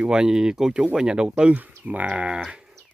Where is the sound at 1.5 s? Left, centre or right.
Right.